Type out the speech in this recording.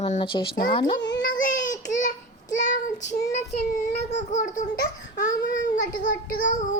ఏమన్నా చేసినావా అన్న? చిన్నగా ఇట్లా ఇట్లా చిన్న చిన్నగా కొడుతుంటే ఆమె గట్టి గట్టిగా.